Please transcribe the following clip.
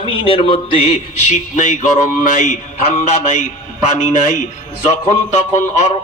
জমিনের মধ্যে শীত নাই, গরম নাই, ঠান্ডা নাই, পানি নাই, যখন তখন।